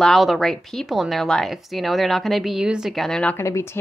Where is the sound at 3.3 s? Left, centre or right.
Left.